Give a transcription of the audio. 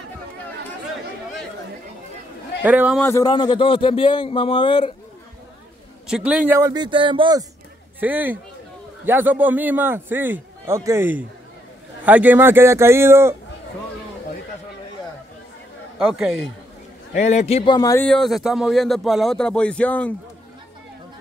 Pero vamos a asegurarnos que todos estén bien. Vamos a ver. Chiclín, ¿ya volviste en vos? Sí. ¿Ya sos vos misma? Sí. Ok. ¿Alguien más que haya caído? Solo. Ahorita solo ella. Ok. El equipo amarillo se está moviendo para la otra posición.